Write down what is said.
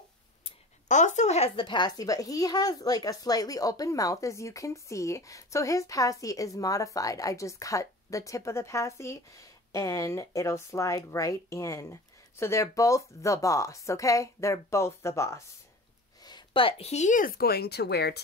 Also has the passy, but he has like a slightly open mouth, as you can see. So his passy is modified. I just cut the tip of the passy and it'll slide right in. So they're both the boss, okay? They're both the boss. But he is going to wear